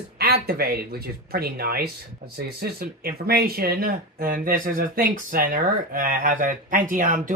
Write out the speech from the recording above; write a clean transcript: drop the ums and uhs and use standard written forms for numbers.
Activated, which is pretty nice. Let's see, system information, and this is a ThinkCentre. It has a Pentium